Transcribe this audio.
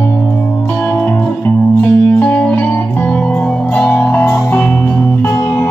(no speech)